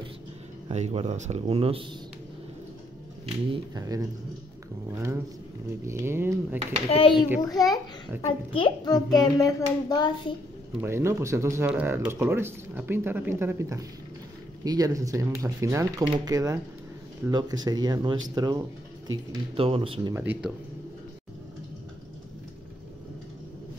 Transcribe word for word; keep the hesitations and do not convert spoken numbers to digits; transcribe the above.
Ahí guardados algunos. Y a ver cómo vas. Muy bien. Hay que, hay que, El hay que, dibujé hay que aquí porque uh-huh. me faltó así. Bueno, pues entonces ahora los colores. A pintar, a pintar, a pintar. Y ya les enseñamos al final cómo queda lo que sería nuestro tigrito, nuestro animalito.